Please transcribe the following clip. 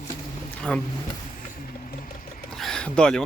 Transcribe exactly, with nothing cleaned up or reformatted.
Далі.